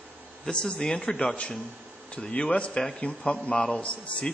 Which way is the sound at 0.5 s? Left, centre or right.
Centre.